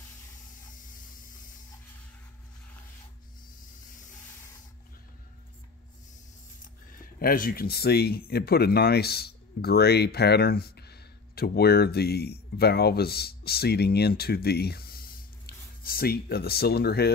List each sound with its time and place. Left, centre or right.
0.7 s spray: left
7.2 s speech: left